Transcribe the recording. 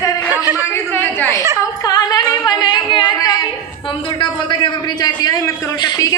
हम मांगे तुमसे चाय, हम खाना नहीं बनाएंगे। हम तो उल्टा बोलते कि हम अपनी चाय दिया ही मत करो, उल्टा पी के।